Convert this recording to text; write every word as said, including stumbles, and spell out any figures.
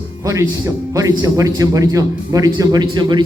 버리시오, 버리시오, 버리시오, 버리시오, 버리시오, 버리시오, 버리시오.